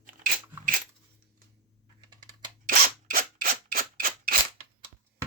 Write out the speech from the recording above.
(no speech)